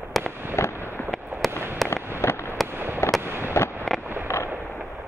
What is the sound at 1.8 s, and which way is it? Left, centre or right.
Fireworks, left.